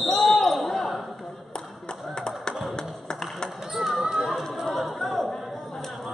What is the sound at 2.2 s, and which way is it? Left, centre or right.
Tap, left.